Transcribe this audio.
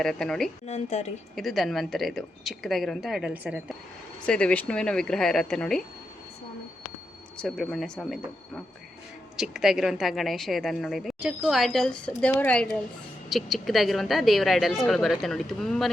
ಇರುತ್ತೆ ನೋಡಿ. ಧನ್ವಂತರಿ. ಇದು ಧನ್ವಂತರಿ. ಇದು ಚಿಕ್ಕದಾಗಿರುವಂಥ ಐಡಲ್ಸ್ ಇರುತ್ತೆ. ಸೊ ಇದು ವಿಷ್ಣುವಿನ ವಿಗ್ರಹ ಇರುತ್ತೆ ನೋಡಿ. ಸ್ವಾಮಿ. ಸುಬ್ರಹ್ಮಣ್ಯ ಸ್ವಾಮಿದು. ಓಕೆ, ಚಿಕ್ಕದಾಗಿರುವಂಥ ಗಣೇಶ ಇದನ್ನು ನೋಡಿ ಇಲ್ಲಿ. ಚಿಕ್ಕ ಐಡಲ್ಸ್, ದೇವರ ಐಡಲ್ಸ್. ಚಿಕ್ಕ ಚಿಕ್ಕದಾಗಿರುವಂಥ ದೇವರ ಐಡಲ್ಸ್ಗಳು ಬರುತ್ತೆ ನೋಡಿ. ತುಂಬಾ.